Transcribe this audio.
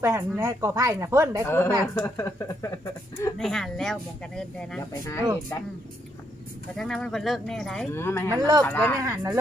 ไปหันในกอไผ่น่ะเพิ่นได้คุณน่ะ ในหันแล้วหมองกันเอิ้นได้นะ อย่าไปหาเห็ดได้ แต่ทั้งนั้นมันก็เลิกแน่ได้ มันเลิกได้ในหันน่ะ